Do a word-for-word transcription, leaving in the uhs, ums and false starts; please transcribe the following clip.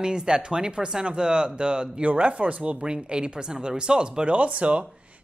Means that twenty percent of the, the your efforts will bring eighty percent of the results, but also